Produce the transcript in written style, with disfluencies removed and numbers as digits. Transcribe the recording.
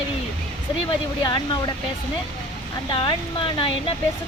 ஸ்ரீமதியுடைய ஆன்மாவோட பேசினேன். அந்த ஆன்மா நான் என்ன பேசணும்.